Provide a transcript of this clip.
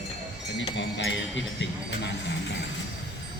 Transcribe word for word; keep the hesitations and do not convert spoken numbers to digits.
ตอนนี้ทองใบที่กระติกประมาณสามบาท